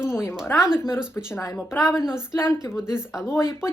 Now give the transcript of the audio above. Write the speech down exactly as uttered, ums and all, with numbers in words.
Сумуємо. Ранок ми розпочинаємо правильно, з склянки води з алої.